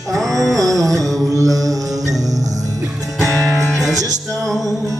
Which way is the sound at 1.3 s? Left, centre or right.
Right.